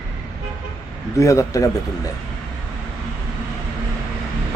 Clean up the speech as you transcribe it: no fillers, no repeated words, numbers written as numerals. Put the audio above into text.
2000 টাকা বেতন নেয়।